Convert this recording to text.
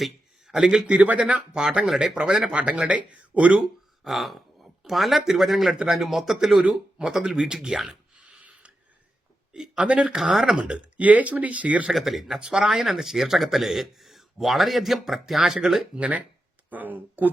അല്ലെങ്കിൽ തിരുവചന പാഠങ്ങളുടെ, പ്രവചന പാഠങ്ങളുടെ ഒരു പല തിരുവചനങ്ങൾ എടുത്തിട്ട് അതിന് മൊത്തത്തിൽ വീക്ഷിക്കുകയാണ്. അതിനൊരു കാരണമുണ്ട്. യേശുവിന്റെ ഈ ശീർഷകത്തിൽ, നസ്വറായൻ എന്ന ശീർഷകത്തില് വളരെയധികം പ്രത്യാശകൾ ഇങ്ങനെ